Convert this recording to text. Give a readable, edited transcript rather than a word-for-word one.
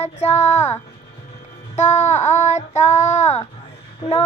จอ ตออตอน